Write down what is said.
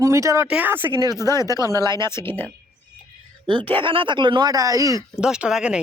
মিটারও টেহা আছে কিনা তো দেখলাম না, লাইন আছে কিনা। টাকা না থাকলে 9টা 10টার আগে নেই।